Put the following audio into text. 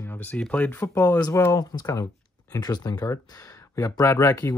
Obviously, he played football as well. It's kind of interesting card. We got Brad Radke